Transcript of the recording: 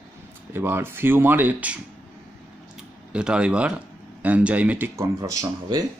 এবার ফিউমারেট, এটার এবার এনজাইমেটিক কনভার্সন হবে।